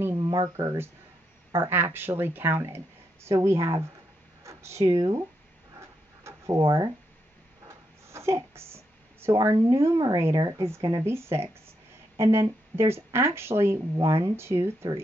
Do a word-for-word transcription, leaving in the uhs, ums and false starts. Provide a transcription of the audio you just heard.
Markers are actually counted. So we have two, four, six. So our numerator is gonna be six. And then there's actually one, two, three.